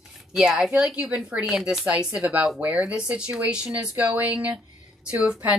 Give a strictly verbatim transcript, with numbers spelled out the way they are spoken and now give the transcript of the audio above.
Yeah, I feel like you've been pretty indecisive about where this situation is going. Two of Pentacles.